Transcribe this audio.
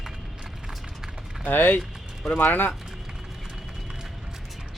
এই ওরে মারে না।